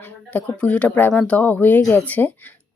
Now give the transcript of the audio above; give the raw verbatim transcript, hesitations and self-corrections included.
দেখো পুজোটা প্রায় আমার দেওয়া হয়ে গেছে।